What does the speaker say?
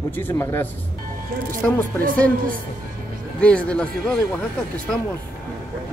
Muchísimas gracias. Estamos presentes desde la ciudad de Oaxaca, que estamos